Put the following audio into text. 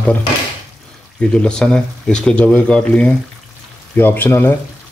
पर ये जो लहसुन है इसके जवे काट लिए हैं, ये ऑप्शनल है।